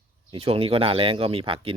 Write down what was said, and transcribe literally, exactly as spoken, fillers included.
ในช่วงนี้ก็หน้าแล้งก็มีผักกิน